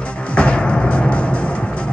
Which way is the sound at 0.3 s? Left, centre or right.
Left.